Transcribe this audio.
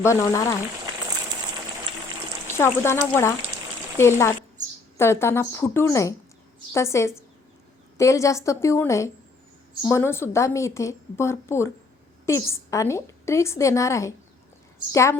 बनवणार आहे. साबुदाणा वडा तेलात तळताना फुटू नये, तसेच तेल जास्त पिऊ नये म्हणून सुद्धा मी इथे भरपूर टिप्स आणि ट्रिक्स देणार आहे. त्यामुळे.